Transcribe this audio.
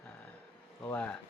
เพราะว่า